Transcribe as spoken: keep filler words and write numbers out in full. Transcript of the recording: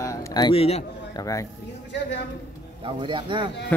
Anh. Huy nhá. Chào các anh. Chào người đẹp nhá.